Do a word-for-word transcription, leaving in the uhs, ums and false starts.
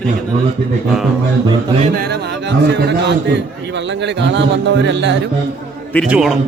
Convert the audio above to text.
വള്ളത്തിന്റെ ക്യാപ്റ്റന്മാരും ഇത്രയും നേരം ആകാംക്ഷയോടെ കാത്ത് ഈ വള്ളംകളി കാണാൻ വന്നവരെല്ലാവരും തിരിച്ചു പോകണം.